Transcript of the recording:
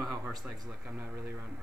How horse legs look. I'm not really around.